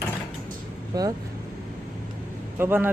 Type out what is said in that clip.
Bak. Babana.